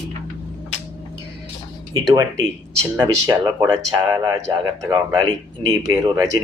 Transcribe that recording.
ఇటువంటి చిన్న విషయాల్లో కూడా చాలా జాగ్రత్తగా ఉండాలి. నీ పేరు రజని.